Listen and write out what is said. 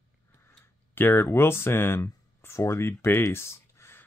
Garrett Wilson for the base.